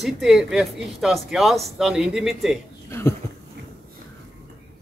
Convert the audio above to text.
Sitte werf ich das Glas dann in die Mitte.